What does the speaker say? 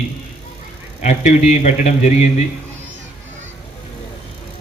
Activity పెట్టడం జరిగింది.